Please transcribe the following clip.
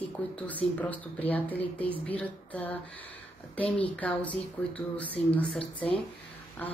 Които са им просто приятели. Те избират теми и каузи, които са им на сърце.